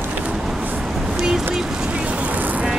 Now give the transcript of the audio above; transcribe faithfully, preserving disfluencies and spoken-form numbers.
Please leave the tree alone, okay?